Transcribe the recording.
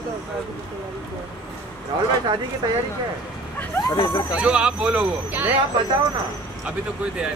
राहुल भाई, शादी की तैयारी क्या है? अरे इधर जो आप बोलो वो। नहीं, आप बताओ ना। अभी तो कोई तैयारी।